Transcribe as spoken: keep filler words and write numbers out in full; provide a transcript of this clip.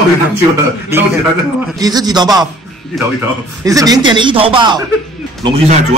久了，你是几头豹？一头一头。你是零点零一头豹。龙须菜主。